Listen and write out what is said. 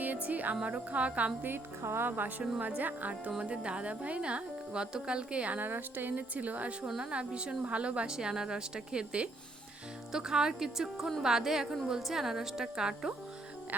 দিয়েছি, আমারও খাওয়া কমপ্লিট, খাওয়া বাসন মাজা। আর তোমাদের দাদা ভাই না গতকালকে আনারসটা এনেছিল, আর সোনা না ভীষণ ভালোবাসে আনারসটা খেতে। তো খাওয়ার কিছুক্ষণ বাদে এখন বলছে আনারসটা কাটো।